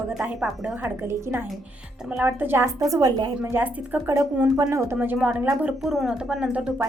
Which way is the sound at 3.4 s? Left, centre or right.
Right.